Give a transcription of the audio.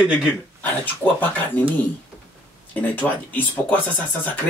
Nyingine. Anachukua paka nini inaitwaje, isipokuwa sasa.